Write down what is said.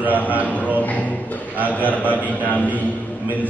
Curahan Roh-Mu agar bagi kami.